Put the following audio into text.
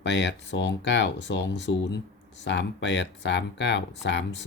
8 29 20 38 39 30